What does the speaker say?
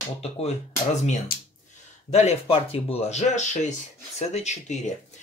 Вот такой размен. Далее в партии было g6, cd4.